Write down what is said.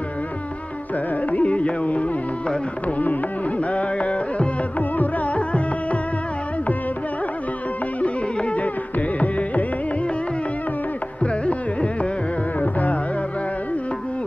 సరియం.